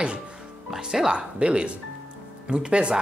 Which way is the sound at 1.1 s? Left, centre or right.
Right.